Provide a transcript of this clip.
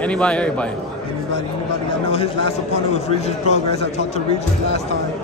Anybody, everybody. Anybody. I know his last opponent was Regis Prograis. I talked to Regis last time.